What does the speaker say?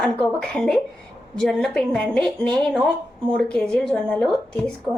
అనుకోకండి, జొన్న పిండి అండి. నేను 3 కేజీలు జొన్నలు తీసుకొని.